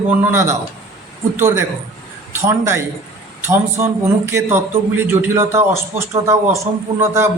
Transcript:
বর্ণনা দাও। উত্তর দেখো, থর্নডাইক, থমসন প্রমুখের তত্ত্বগুলি জটিলতা, অস্পষ্টতা ও অসম্পূর্ণতা।